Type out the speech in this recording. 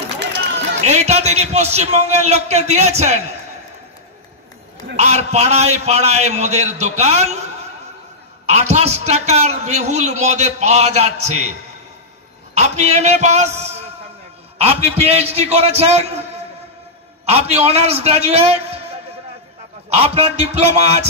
এইটা তিনি পশ্চিমবঙ্গের লোককে দিয়েছেন। আর পাড়ায় পাড়ায় মদের দোকান, 28 টাকার মেহুল মদে পাওয়া যাচ্ছে। আপনি MA pass, আপনি PhD করেছেন, আপনি অনার্স গ্রাজুয়েট, আপনার ডিপ্লোমা আছে।